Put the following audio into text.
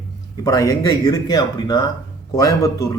இப்போ நான் எங்கே இருக்கேன் அப்படின்னா கோயம்புத்தூர்.